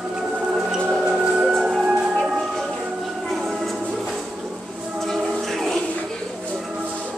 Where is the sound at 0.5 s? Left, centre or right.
Centre.